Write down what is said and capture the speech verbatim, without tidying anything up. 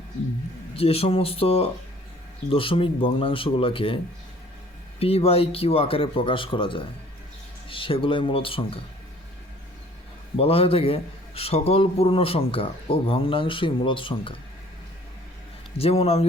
যে সমস্ত দশমিক ভগ্নাংশগুলোকে P by Q আকারে প্রকাশ করা যায়, সেগুলোই মূলদ সংখ্যা। বলা হয়ে থাকে, সকল পূর্ণ সংখ্যা ও ভগ্নাংশই মূলদ সংখ্যা। যেমন আমি।